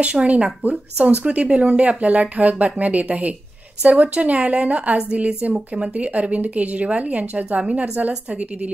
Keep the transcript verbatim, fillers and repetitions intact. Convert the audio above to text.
आकाशवाणी नागपूर, संस्कृती भेलोंडे आपल्याला ठळक बातम्या देत आहे. सर्वोच्च न्यायालयानं आज दिल्लीचे मुख्यमंत्री अरविंद केजरीवाल यांच्या जामीन अर्जाला स्थगिती दिली.